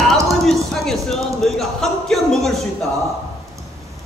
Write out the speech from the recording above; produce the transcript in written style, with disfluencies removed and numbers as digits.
아버지 상에서 너희가 함께 먹을 수 있다.